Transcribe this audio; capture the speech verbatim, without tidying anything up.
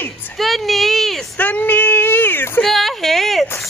The knees. The knees. The hips.